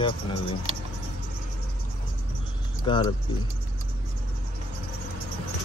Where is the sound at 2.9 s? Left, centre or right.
Centre.